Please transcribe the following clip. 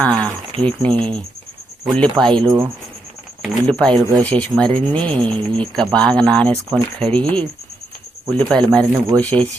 వీటిని ఉల్లిపాయలు కోసేసి మరిన్ని ఇక బాగా నానేసుకొని కడిగి ఉల్లిపాయలు మరిన్ని కోసేసి.